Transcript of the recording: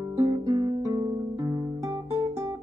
(no speech)